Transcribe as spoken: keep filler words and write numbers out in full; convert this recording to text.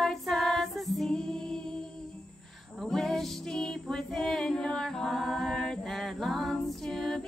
As a seed, a wish deep within your heart that longs to be.